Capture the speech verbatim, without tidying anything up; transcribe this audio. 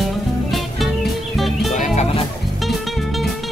Rồi em cảm ơn anh.